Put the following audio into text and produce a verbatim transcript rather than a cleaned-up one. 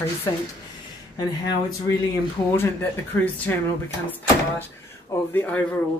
Precinct, and how it's really important that the cruise terminal becomes part of the overall.